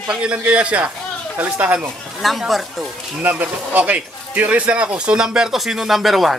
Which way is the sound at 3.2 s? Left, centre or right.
Centre.